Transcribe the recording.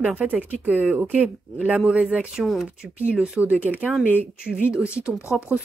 Ben, en fait, ça explique que, ok, la mauvaise action, tu pilles le seau de quelqu'un, mais tu vides aussi ton propre seau.